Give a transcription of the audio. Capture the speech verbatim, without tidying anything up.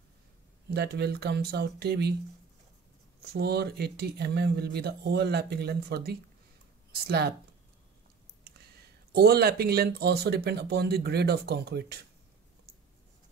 That will comes out to be four eighty millimeters will be the overlapping length for the slab. Overlapping length also depend upon the grade of concrete.